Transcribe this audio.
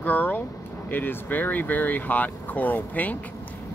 Girl. It is very, very hot coral pink.